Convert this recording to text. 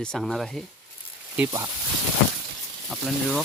सांगणार आहे. हे पहा, आपला निळवा.